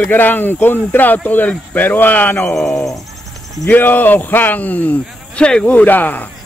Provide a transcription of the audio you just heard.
El gran contrato del peruano Johan Segura.